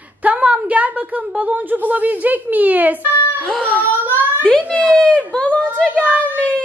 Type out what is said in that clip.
Tamam, gel bakalım baloncu bulabilecek miyiz? Demir, baloncu gelmiş.